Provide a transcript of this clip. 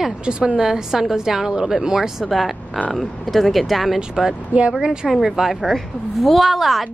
Just when the sun goes down a little bit more so that it doesn't get damaged. But yeah, we're going to try and revive her. Voila!